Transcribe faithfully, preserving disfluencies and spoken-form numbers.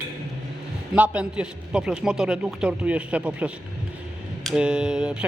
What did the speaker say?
Napęd jest poprzez motoreduktor, tu jeszcze poprzez yy,